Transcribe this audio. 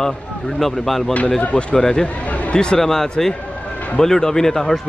Written of Nepal बन्दले चाहिँ post गरेको थियो। तेस्रोमा चाहिँ बलिउड अभिनेता हर्ष।